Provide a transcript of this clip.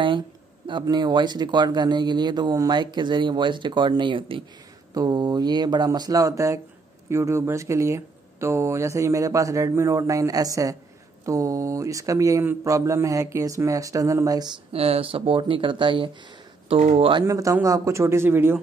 अपनी voice record करने के लिए, तो वो माइक के ज़रिए वॉइस रिकॉर्ड नहीं होती। तो ये बड़ा मसला होता है यूट्यूबर्स के लिए। तो जैसे ये मेरे पास Redmi Note 9S है, तो इसका भी यही प्रॉब्लम है कि इसमें external mic support नहीं करता ये। तो आज मैं बताऊंगा आपको छोटी सी वीडियो।